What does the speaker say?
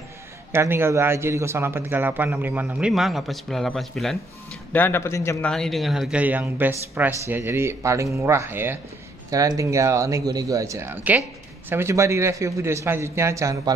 Kalian tinggal WA aja di 0838 6565 8989 dan dapetin jam tangan ini dengan harga yang best price ya, jadi paling murah ya. Kalian tinggal nego-nego aja, oke? Sampai jumpa di review video selanjutnya. Jangan lupa.